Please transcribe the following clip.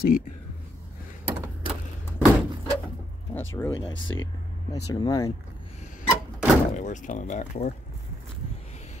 Seat. That's a really nice seat. Nicer than mine. Probably worth coming back for.